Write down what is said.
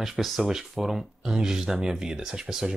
As pessoas que foram anjos da minha vida, essas pessoas.